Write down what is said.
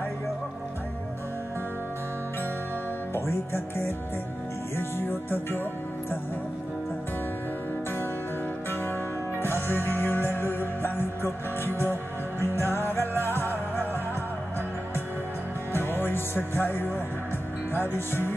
追いかけて家路をたどった。風に揺れるバンコク旗を見ながら遠い世界を旅し。